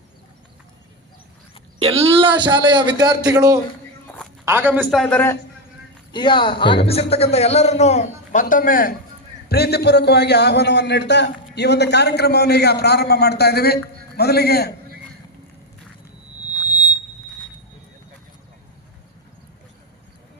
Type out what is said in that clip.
ಎಲ್ಲ ಶಾಲೆಯ ವಿದ್ಯಾರ್ಥಿಗಳು ಆಗಮಿಸ್ತಾ ಇದ್ದಾರೆ. ಈಗ ಆಗಮಿಸಿರ್ತಕ್ಕಂಥ ಎಲ್ಲರನ್ನೂ ಮತ್ತೊಮ್ಮೆ ಪ್ರೀತಿಪೂರ್ವಕವಾಗಿ ಆಹ್ವಾನವನ್ನು ನೀಡ್ತಾ ಈ ಒಂದು ಕಾರ್ಯಕ್ರಮವನ್ನು ಈಗ ಪ್ರಾರಂಭ ಮಾಡ್ತಾ ಇದ್ದೀವಿ. ಮೊದಲಿಗೆ.